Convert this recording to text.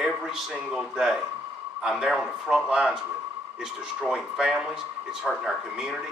Every single day, I'm there on the front lines with it. It's destroying families. It's hurting our community.